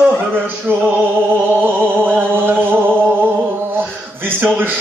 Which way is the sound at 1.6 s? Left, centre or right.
Right.